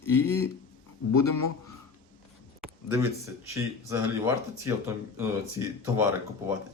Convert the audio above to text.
І будемо дивитися, чи взагалі варто ці товари купувати.